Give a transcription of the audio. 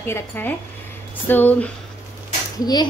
के रखा है। सो ये।